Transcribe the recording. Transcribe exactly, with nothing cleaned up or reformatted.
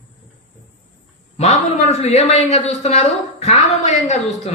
మామూలు మనుషులు ఏమయంగా చూస్తున్నారు? కామమయంగా చూస్తున్నారు.